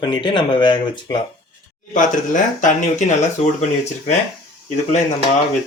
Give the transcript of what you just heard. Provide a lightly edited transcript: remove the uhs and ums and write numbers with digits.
பண்ணிவிட்டு நம்ம வேக வச்சுக்கலாம். பாத்திரத்தில் தண்ணி ஊற்றி நல்லா சூடு பண்ணி வச்சுருக்கிறேன். இதுக்குள்ளே இந்த மாவு.